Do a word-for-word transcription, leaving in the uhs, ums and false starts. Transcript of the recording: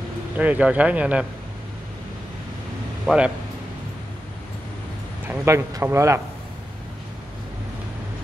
Cái cây cơ khác nha anh em. Quá đẹp. Thẳng tưng, không lỗi lầm.